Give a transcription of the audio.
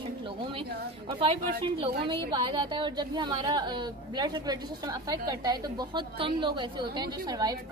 लोगों में और 5% लोगों में ये पाया जाता है। और जब भी हमारा blood circulatory system affect करता है तो बहुत कम लोग ऐसे होते हैं जो सर्वाइव।